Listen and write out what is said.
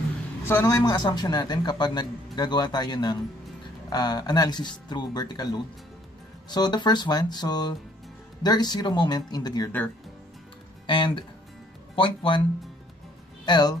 So ano nga yung mga assumption natin kapag naggagawa tayo ng analysis through vertical load? So the first one, so there is zero moment in the girder. And 0.1 L.